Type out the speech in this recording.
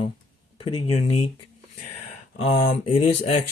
Pretty unique. It is actually